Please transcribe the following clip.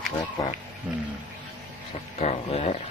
Berapa? Sakau ya.